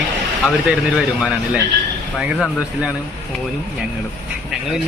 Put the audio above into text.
അവർ തരുന്നൊരു വരുമാനമാണ് അല്ലേ. ഭയങ്കര സന്തോഷത്തിലാണ് മോനും ഞങ്ങളും. ഞങ്ങൾ പിന്നെ.